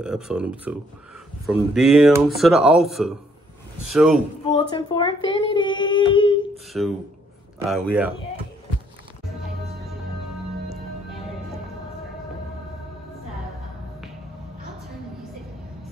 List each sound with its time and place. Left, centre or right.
0.0 s speech: centre
4.5 s speech: centre
6.7 s speech: centre